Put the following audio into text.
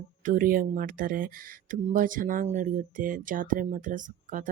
ಅದ್ಧೂರಿಯಾಗಿ ಮಾಡ್ತಾರೆ. ತುಂಬ ಚೆನ್ನಾಗಿ ನಡೆಯುತ್ತೆ ಜಾತ್ರೆ ಮಾತ್ರ ಸಖತ್ತಾಗಿ.